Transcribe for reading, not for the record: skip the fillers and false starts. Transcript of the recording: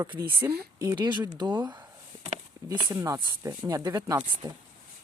48 і ріжуть до 18, ні, 19.